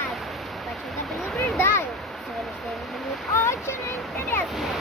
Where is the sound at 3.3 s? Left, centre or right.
Left.